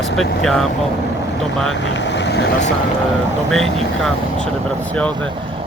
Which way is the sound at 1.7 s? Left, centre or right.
Left.